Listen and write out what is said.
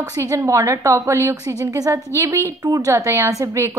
Oxygen bond है top वाली oxygen के साथ, ये भी टूट जाता है, यहाँ से ब्रेक।